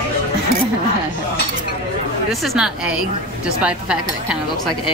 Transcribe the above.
This is not egg, despite the fact that it kind of looks like egg.